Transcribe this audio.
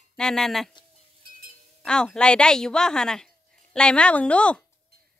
นั่นนั่นนั่น เอ้า ไล่ได้อยู่บ่หั่นน่ะ ไล่มาเบิ่งดู